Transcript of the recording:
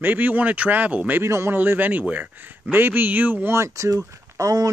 Maybe you want to travel. Maybe you don't want to live anywhere. Maybe you want to own